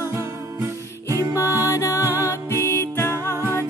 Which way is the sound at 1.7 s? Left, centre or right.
Left.